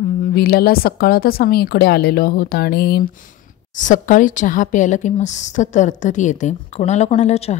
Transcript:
विलाला सकाळातच आम्ही इकडे आलेलो आहोत आणि सकाळी चहा प्यायला की मस्त तरतरी येते. कोणाला कोणाला चहा.